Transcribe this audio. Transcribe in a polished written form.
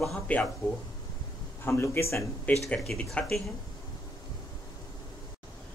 वहाँ पे आपको हम लोकेशन पेस्ट करके दिखाते हैं।